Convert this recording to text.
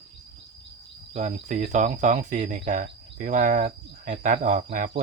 ส่วน4224นี่ก็ถือว่าให้ตัดออกนะครับ